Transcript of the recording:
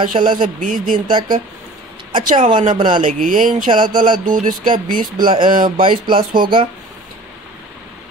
माशाल्लाह से 20 दिन तक अच्छा हवाना बना लेगी। ये इंशाअल्लाह ताला दूध इसका 20-22 प्लस होगा।